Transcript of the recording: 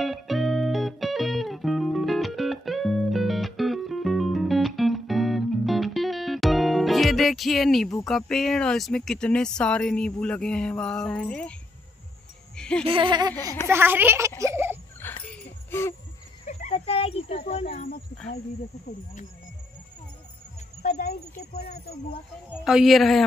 ये देखिए नींबू का पेड़ और इसमें कितने सारे नींबू लगे हैं, वाह। सारे पता है कि फोन, पता नहीं कि फोन तो बुआ। और ये रहे।